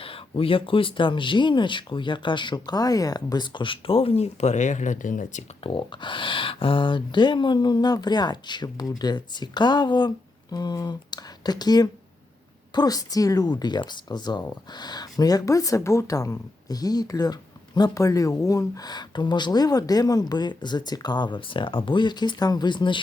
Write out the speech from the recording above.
У якусь там жіночку, яка шукає безкоштовні перегляди на TikTok. Демону навряд чи буде цікаво. Такі прості люди, я б сказала. Ну, якби це був там Гітлер, Наполеон, то, можливо, демон би зацікавився, або якийсь там визначний.